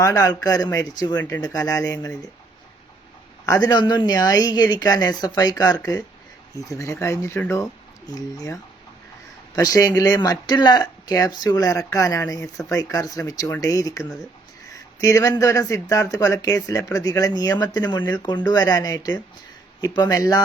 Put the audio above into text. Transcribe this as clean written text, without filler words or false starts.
ആൾക്കാർ മരിച്ചു വീണിട്ടുണ്ട് കലാലയങ്ങളിൽ. അതിനൊന്നും ന്യായീകരിക്കാൻ SFIക്കാർക്ക് ഇതുവരെ കഴിഞ്ഞിട്ടുണ്ടോ? ഇല്ല. പക്ഷേ എങ്കിൽ മറ്റുള്ള ക്യാപ്സ്യൂൾ ഇറക്കാനാണ് SFIക്കാർ ശ്രമിച്ചുകൊണ്ടേയിരിക്കുന്നത്. തിരുവനന്തപുരം സിദ്ധാർത്ഥ് കൊലക്കേസിലെ പ്രതികളെ നിയമത്തിന് മുന്നിൽ കൊണ്ടുവരാനായിട്ട് ഇപ്പം എല്ലാ